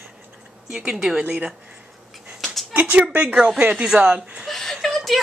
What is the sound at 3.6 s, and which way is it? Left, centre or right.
Speech, right.